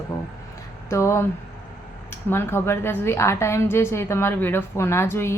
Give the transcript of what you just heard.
શકો. તો મને ખબર ત્યાં સુધી આ ટાઈમ જે છે એ તમારે વેડફવો ના જોઈએ.